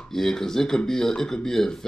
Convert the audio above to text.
Yeah, because it could be a.